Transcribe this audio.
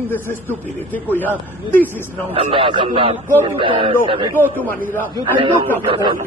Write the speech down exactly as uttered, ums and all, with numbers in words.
This stupidity, kuya. This is nonsense. Go to Tondo, go to Manila, and look at the